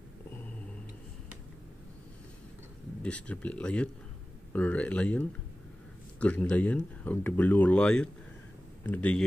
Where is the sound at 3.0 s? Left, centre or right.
Centre.